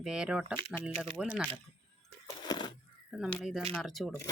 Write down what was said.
വേരോട്ടം നല്ലതുപോലെ നടക്കും. അപ്പം നമ്മളിത് നിറച്ച് കൊടുക്കും.